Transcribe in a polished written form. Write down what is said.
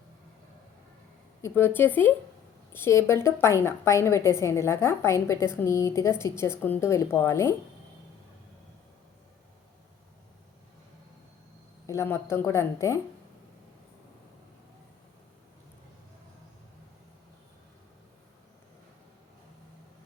ఇప్పుడు వచ్చేసి shape belt పైన పెట్టేసేయండి. ఇలాగా పైన పెట్టేసుకుని నీట్గా స్టిచ్ చేసుకుంటూ వెళ్ళిపోవాలి. ఇలా మొత్తం కూడా అంతే.